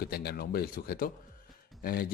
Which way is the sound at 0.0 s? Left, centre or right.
Left.